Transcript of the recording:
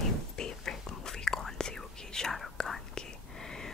Favourite movie कौन सी होगी शाहरुख खान की?